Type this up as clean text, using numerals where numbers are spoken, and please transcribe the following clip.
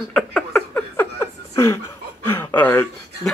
All right.